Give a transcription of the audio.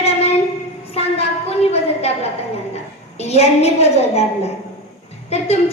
Cameraman, सांगा, कोणी buzzer दाबला पहिल्यांदा? यांनी बजर दाबला. तर तुमच्या.